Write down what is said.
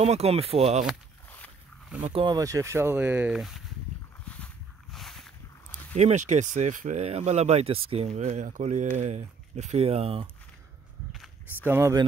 לא מקום מפואר, זה מקום אבל שאפשר, אם יש כסף, הבעל הבית יסכים, והכל יהיה לפי ההסכמה בין.